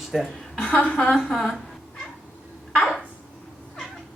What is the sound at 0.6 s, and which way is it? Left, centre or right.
Speech, left.